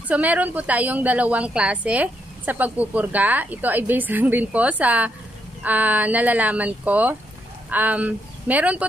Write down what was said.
So meron po tayong dalawang klase sa pagpupurga. Ito ay based lang din po sa nalalaman ko. Meron po